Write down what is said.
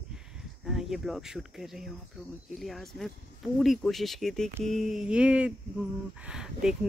ये blog shoot कर रही हूँ आप लोगों के लिए। आज मैं पूरी कोशिश की थी कि ये देखने।